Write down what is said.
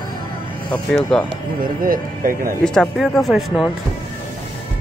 Tapioca. വെറുതെ കഴിക്കണേ. Is tapioca fresh not?